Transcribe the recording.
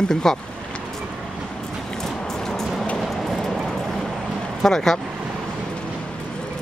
ถึงขอบ เท่าไหร่ครับ?